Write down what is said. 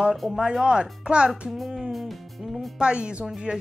ou maior. Claro que num país onde a